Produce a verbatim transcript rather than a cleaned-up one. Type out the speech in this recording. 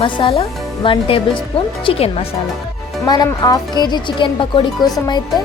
Masala, one tablespoon chicken masala. మనం half KG chicken pakodi కోసం అయితే.